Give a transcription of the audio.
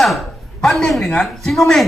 Banding dengan Sindumin.